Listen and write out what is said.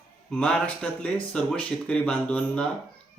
महाराष्ट्रातले सर्व शेतकरी बांधवांना.